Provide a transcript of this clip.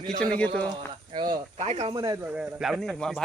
Kitchen मी घेतो. काय काम नाहीत बघायला. लावणी.